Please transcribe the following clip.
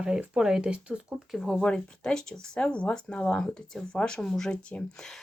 Впораєтесь. Туз кубків говорить про те, що все у вас налагодиться в вашому житті.